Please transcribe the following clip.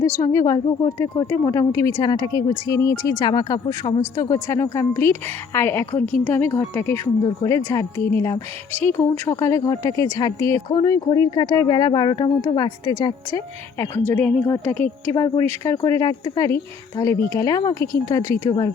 সঙ্গে গল্প করতে করতে মোটামুটি বিছানাটাকে গুছিয়ে নিয়েছি, জামা কাপড় সমস্ত গোছানো কমপ্লিট। আর এখন কিন্তু আমি ঘরটাকে সুন্দর করে ঝাড় দিয়ে নিলাম। সেই কোন সকালে ঘরটাকে ঝাড় দিয়ে এখন ওই ঘড়ির কাঁটায় বেলা 12টা মতো বাজতে যাচ্ছে। এখন যদি আমি ঘরটাকে একটিবার পরিষ্কার করে রাখতে পারি, তাহলে বিকালে আমাকে কিন্তু আর দ্বিতীয়বার।